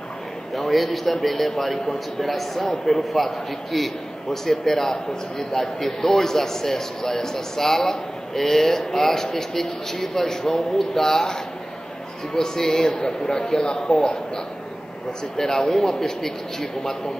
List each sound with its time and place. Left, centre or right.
0.6 s a man's voice: centre
12.4 s speech: centre